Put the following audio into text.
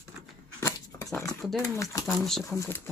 Зараз подивимось детальніше комплектацію.